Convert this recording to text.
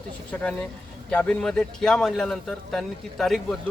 शिक्षकांनी कॅबिनमध्ये ठिय्या मांडल्यानंतर त्यांनी ती तारीख बदलून.